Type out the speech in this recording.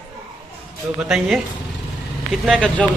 तो बताइए कितना का जॉब।